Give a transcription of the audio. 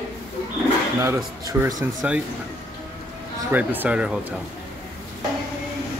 Not a tourist in sight. It's right beside our hotel.